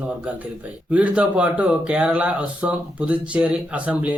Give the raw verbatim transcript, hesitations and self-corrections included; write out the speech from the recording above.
వర్గాలు తెలిపాయి. వీటితో పాటు కేరళ, అస్సోం, పుదుచ్చేరి అసెంబ్లీ.